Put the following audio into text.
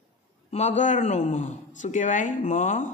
મગરનો મ. શું કહેવાય? મ.